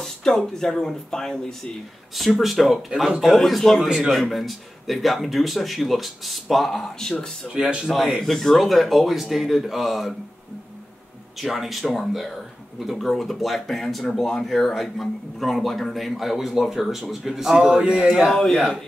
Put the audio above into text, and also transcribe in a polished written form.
Stoked is everyone to finally see? Super stoked. I've always loved the Inhumans. They've got Medusa. She looks spot on. She looks so good. Yeah, she's a babe. The girl that always dated Johnny Storm there, with the girl with the black bands and her blonde hair. I'm drawing a blank on her name. I always loved her, so it was good to see her again. Yeah.